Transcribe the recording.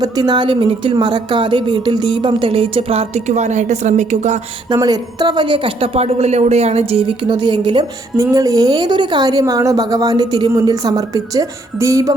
24 മിനിറ്റിൽ മറക്കാതെ വീട്ടിൽ ദീപം തെളിയിച്ച് പ്രാർത്ഥിക്കുവാനായിട്ട് ശ്രമിക്കുക. നമ്മൾ എത്ര വലിയ കഷ്ടപ്പാടുകളിലൂടെയാണ് ജീവിക്കുന്നത് എങ്കിലും നിങ്ങൾ ഏതൊരു കാര്യമാണോ ഭഗവാന്റെ തിരുമുന്നിൽ സമർപ്പിച്ച് ദീപം